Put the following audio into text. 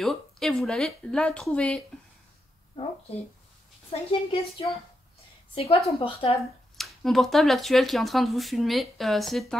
Et vous allez la trouver. Ok. Cinquième question. C'est quoi ton portable? Mon portable actuel qui est en train de vous filmer, c'est